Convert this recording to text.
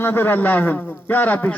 Allah'ım. Ya Rabbi.